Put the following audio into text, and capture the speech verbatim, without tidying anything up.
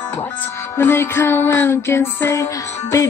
What? When they come round and say, baby.